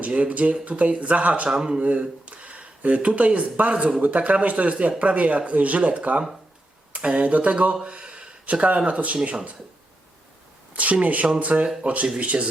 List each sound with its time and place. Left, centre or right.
0.0 s speech: right
1.5 s speech: right
1.8 s speech: right
10.8 s speech: right